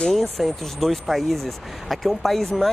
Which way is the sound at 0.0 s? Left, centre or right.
Centre.